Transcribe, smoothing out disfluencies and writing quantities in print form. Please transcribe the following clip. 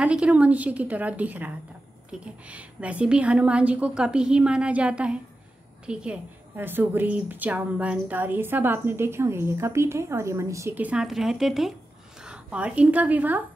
लेकिन वो मनुष्य की तरह दिख रहा था। ठीक है, वैसे भी हनुमान जी को कपि ही माना जाता है। ठीक है, सुग्रीव, जामवंत और ये सब आपने देखे होंगे, ये कपि थे और ये मनुष्य के साथ रहते थे। और इनका विवाह